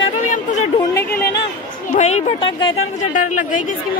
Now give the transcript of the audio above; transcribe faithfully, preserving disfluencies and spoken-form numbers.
अभी हम तुझे ढूंढने के लिए ना भाई भटक गए थे और मुझे डर लग गई कि इसकी।